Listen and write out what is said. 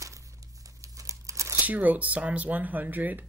She wrote Psalms 100.